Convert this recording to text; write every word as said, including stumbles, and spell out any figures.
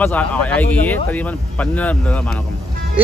बस आएगी ये करीबन पंद्रह मानो कम।